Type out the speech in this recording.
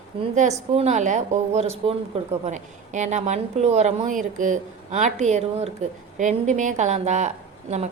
இந்த ஸ்பூனால் ஒவ்வொரு ஸ்பூன் கொடுக்க போகிறேன். ஏன்னா மண்புழு உரமும் இருக்குது, ஆட்டு எருவும் இருக்குது. ரெண்டுமே கலந்தால் நம்ம.